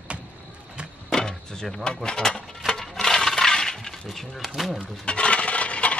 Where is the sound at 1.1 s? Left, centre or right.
Centre.